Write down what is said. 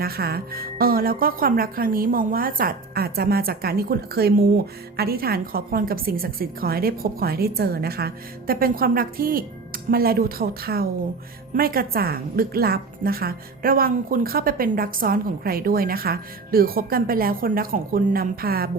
นะคะเออแล้วก็ความรักครั้งนี้มองว่าจะอาจจะมาจากการที่คุณเคยมู อธิษฐานขอพรกับสิ่งศักดิ์สิทธิ์ขอให้ได้พบขอให้ได้เจอนะคะ แต่เป็นความรักที่มันแลดูเทาๆ ไม่กระจ่างลึกลับนะคะ ระวังคุณเข้าไปเป็นรักซ้อนของใครด้วยนะคะ หรือคบกันไปแล้วคนรักของคุณนำพาบุ